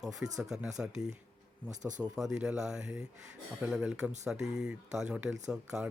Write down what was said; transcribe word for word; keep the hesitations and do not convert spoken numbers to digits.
ऑफिसचं करण्यासाठी. मस्त सोफा दिलेला आहे आपल्याला. वेलकमसाठी ताज हॉटेलचं कार्ड.